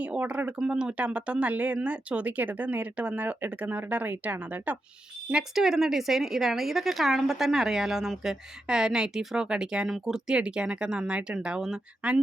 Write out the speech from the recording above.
Order എടുക്കുമ്പോൾ 151 അല്ലേ എന്ന് ചോദിക്കരുത്, നേരിട്ട് വന്ന് എടുക്കുന്നവരുടെ റേറ്റാണത് കേട്ടോ. നെക്സ്റ്റ് വരുന്ന ഡിസൈൻ ഇതാണ്. ഇതൊക്കെ കാണുമ്പോൾ തന്നെ അറിയാലോ നമുക്ക് നൈറ്റി ഫ്രോക്ക് അടിക്കാനും കുർത്തി അടിക്കാനൊക്കെ നന്നായിട്ടുണ്ടാവുമെന്ന്.